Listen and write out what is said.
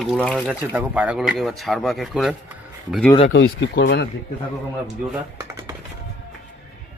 গোলা হয়ে গেছে। দেখো পায়রাগুলোকে এবার ছাড়বো এক এক করে। ভিডিওটা কেউ স্কিপ করবে না, দেখতে থাকো তোমরা ভিডিওটা।